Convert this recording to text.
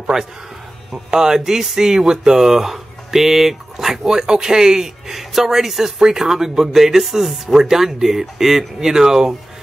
Price. DC with the big, like, what? Okay, it's already says free comic book day. This is redundant. It, you know.